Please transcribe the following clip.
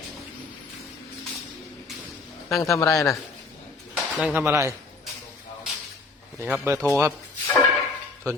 นั่งทำอะไรนะ นั่งทำอะไร นี่ครับเบอร์โทรครับ สน